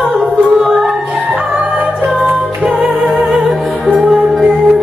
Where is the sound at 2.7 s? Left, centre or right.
Centre.